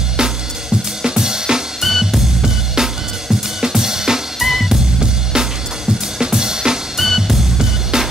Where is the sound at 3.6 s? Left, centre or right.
Centre.